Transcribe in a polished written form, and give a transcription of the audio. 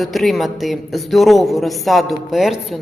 Отримати здорову розсаду перцю.